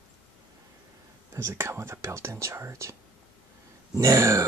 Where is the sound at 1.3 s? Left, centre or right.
Right.